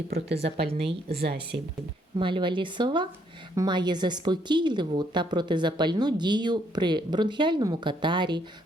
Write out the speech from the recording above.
Протизапальний засіб. Мальва лісова має заспокійливу та протизапальну дію при бронхіальному катарі,